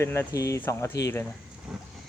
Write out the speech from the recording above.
เป็นนาที2 นาทีเลยนะ